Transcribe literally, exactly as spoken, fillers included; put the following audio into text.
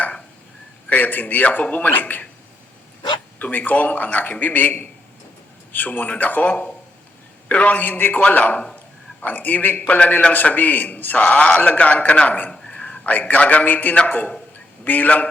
Kaya't hindi ako bumalik. Tumikom ang aking bibig, sumunod ako, pero ang hindi ko alam, ang ibig pala nilang sabihin sa aalagaan ka namin ay gagamitin ako bilang.